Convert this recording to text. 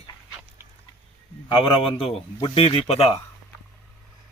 ಅವರ ಒಂದು ಬುಡ್ಡಿ ದೀಪದ.